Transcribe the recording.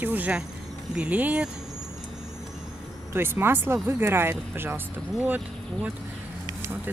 Уже белеет. То есть масло выгорает. Вот, пожалуйста, вот, вот. Вот.